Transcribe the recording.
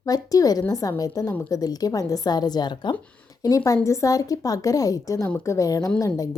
വറ്റി വരുന്ന സമയത്ത് നമുക്കിതിലേക്ക് പഞ്ചസാര ചേർക്കാം. ഇനി പഞ്ചസാരയ്ക്ക് പകരമായിട്ട് നമുക്ക് വേണമെന്നുണ്ടെങ്കിൽ